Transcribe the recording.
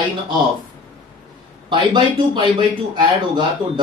Of pi by 2 pi by 2 add होगा तो।